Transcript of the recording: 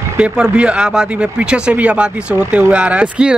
Paper भी आबादी में पीछे से भी आबादी से होते हुए आ रहा है। इसकी।